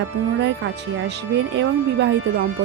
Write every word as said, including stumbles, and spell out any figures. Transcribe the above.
পুনরায় কাছে আসবেন এবং বিবাহিত দম্পতি।